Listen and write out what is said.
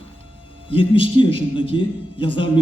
72 yaşındaki yazar.